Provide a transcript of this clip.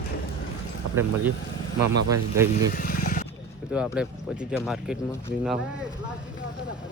આપણે મળીએ મામા પાસે દહીંને. તો આપણે પહોંચી ગયા માર્કેટમાં વિના.